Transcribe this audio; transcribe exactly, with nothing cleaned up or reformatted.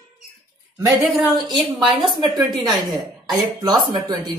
मैं देख रहा हूं एक माइनस में ट्वेंटी नाइन है और एक प्लस में ट्वेंटी।